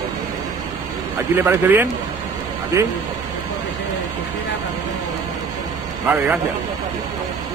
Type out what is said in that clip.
¿Aquí le parece bien? ¿Aquí? Vale, gracias.